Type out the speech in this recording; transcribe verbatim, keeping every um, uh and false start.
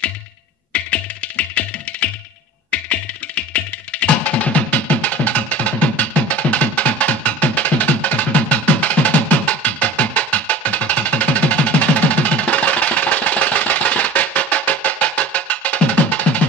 (no speech)